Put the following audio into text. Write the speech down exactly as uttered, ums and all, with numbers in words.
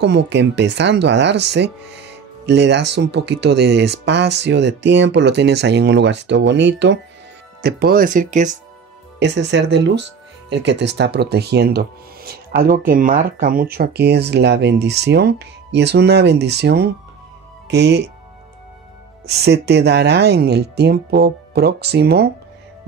Como que empezando a darse, le das un poquito de espacio, de tiempo, lo tienes ahí en un lugarcito bonito. Te puedo decir que es ese ser de luz el que te está protegiendo. Algo que marca mucho aquí es la bendición, y es una bendición que se te dará en el tiempo próximo.